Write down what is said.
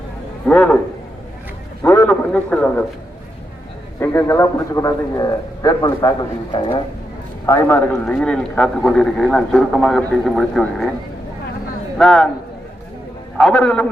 7 பன்னீர்செல்வங்கள் எங்கெங்கெல்லாம் பிடிச்சு கொண்டாந்து இங்க வேட்புமனு தாக்கல் செஞ்சுட்டாங்க. தாய்மார்கள் வெயிலில் காத்துக் கொண்டிருக்கிறேன். நான் சுருக்கமாக பேசி முடித்து விடுகிறேன். நான் அவர்களும்.